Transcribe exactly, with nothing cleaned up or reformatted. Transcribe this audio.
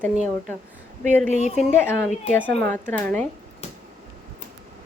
തന്നെയാവും കേട്ടോ. അപ്പോൾ ഈ ഒരു ലീഫിന്റെ വ്യത്യാസം മാത്രമാണ്.